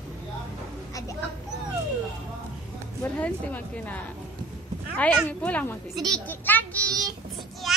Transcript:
Ada aku. Berhenti maki, Nak. Ayo mi pulang maki. Sedikit lagi. Sedikit.